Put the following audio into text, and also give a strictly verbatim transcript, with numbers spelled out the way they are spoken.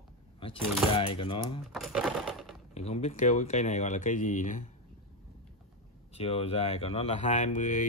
Nó chiều dài của nó, mình không biết kêu cái cây này gọi là cây gì nữa. Chiều dài của nó là hai mươi.